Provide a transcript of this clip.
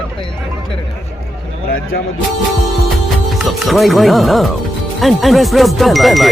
राज्यामध्ये Subscribe now and press the bell icon.